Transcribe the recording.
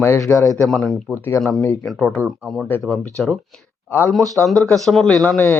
మహేష్ గారు అయితే మనల్ని పూర్తిగా నమ్మి టోటల్ అమౌంట్ అయితే పంపించారు. ఆల్మోస్ట్ అందరు కస్టమర్లు ఇలానే.